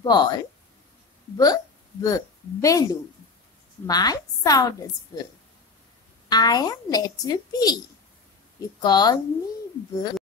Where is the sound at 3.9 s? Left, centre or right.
Centre.